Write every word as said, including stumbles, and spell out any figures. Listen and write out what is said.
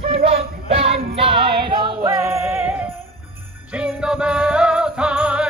To rock the night away. Jingle bell time.